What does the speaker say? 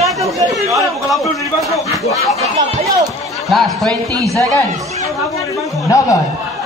Last 20 seconds. No good.